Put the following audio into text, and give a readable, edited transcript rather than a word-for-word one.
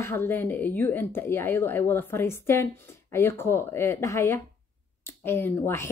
Hadleen UN-ta iyo ayadoo ay wada fariisteen, ayakoo dhahaya waa.